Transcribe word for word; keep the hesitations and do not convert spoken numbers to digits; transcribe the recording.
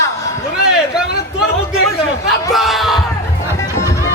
ওরে, তার মানে তোর বুদ্ধি। আব্বা।